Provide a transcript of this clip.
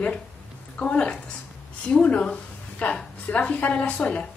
Ver cómo lo gastas. Si uno acá se va a fijar a la suela.